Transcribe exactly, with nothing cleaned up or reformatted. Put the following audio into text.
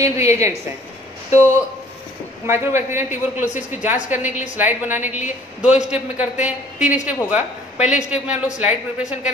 Reagents हैं। तो Mycobacterium tuberculosis की जांच करने के लिए, स्लाइड बनाने के लिए दो स्टेप में करते हैं, तीन स्टेप होगा। पहले स्टेप में हम लोग स्लाइड प्रिपरेशन करेंगे।